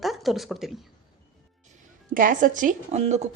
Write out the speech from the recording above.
ತೋರಿಸ್ಕೊಡ್ತೀನಿ. ಗ್ಯಾಸ್ ಹಚ್ಚಿ ಒಂದು ಕುಕ್ಕರ್.